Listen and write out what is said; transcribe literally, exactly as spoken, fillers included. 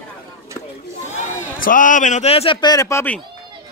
Suave, no te desesperes, papi.